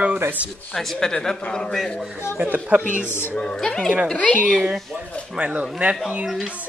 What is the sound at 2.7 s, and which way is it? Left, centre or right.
Speech, right.